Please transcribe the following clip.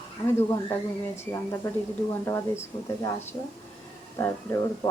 আমি 2 ঘন্টা ঘুমিয়েছিলাম। তারপর ঋতু 2 ঘন্টা বাদে স্কুল থেকে আসলো, তারপরে ওর।